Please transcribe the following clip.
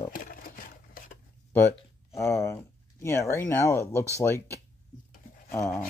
But yeah, right now it looks like